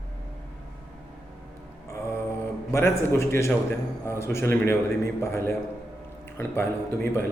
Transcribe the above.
बऱ्याच गोष्टी अशा होत्या सोशल मीडियावरती मी पाहिल्या आणि पाहिल्या, तुम्ही पाहिल्या.